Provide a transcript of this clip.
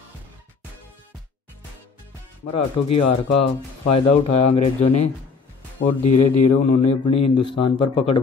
मराठों की हार का फ़ायदा उठाया अंग्रेज़ों ने और धीरे धीरे उन्होंने अपनी हिंदुस्तान पर पकड़।